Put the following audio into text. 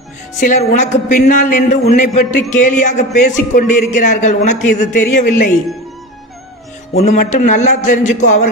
சிலர் உனக்கு பின்னால் நின்று உன்னை பற்றி கேலியாக பேசிக் கொண்டிருக்கிறார்கள். உனக்கு இது தெரியவில்லை. ஒன்று மட்டும் நல்லா தெரிஞ்சுக்கோ.